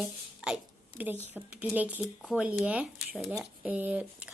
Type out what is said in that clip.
Ay, bir dakika, bileklik, kolye şöyle.